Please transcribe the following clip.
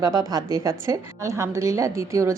বাবা ভাত দিয়ে খাচ্ছে। আলহামদুলিল্লাহ, দ্বিতীয় রোজা।